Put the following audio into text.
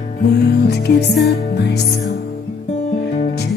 World gives up my soul.